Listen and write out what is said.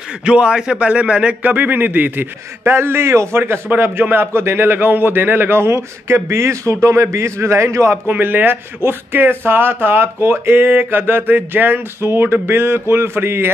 जो आज से पहले मैंने कभी भी नहीं दी थी। पहली ऑफर कस्टमर अब जो मैं आपको देने लगा हूं वो देने लगा हूं कि 20 सूटों में 20 डिजाइन जो आपको मिलने हैं, उसके साथ आपको एक अदद जेंट सूट बिल्कुल फ्री है।